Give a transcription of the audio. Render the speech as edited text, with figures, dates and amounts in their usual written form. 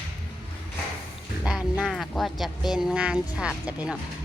ด้านหน้าก็จะเป็นงานฉาบจ้ะพี่น้อง